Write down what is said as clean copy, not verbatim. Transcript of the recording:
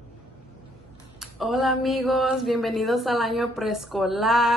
Hola amigos, bienvenidos al año preescolar.